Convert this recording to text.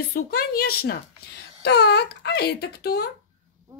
Лесу, конечно. Так, а это кто?